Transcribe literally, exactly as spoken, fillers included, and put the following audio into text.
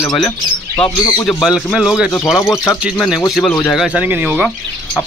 Available है। तो आप दोस्तों कुछ बल्क में लोगे तो थोड़ा बहुत सब चीज़ में नेगोशिएबल हो जाएगा, ऐसा नहीं कि नहीं होगा। आप।